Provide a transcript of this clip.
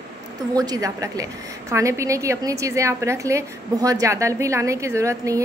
तो वो चीज़ आप रख लें। खाने पीने की अपनी चीज़ें आप रख लें, बहुत ज़्यादा भी लाने की ज़रूरत नहीं है।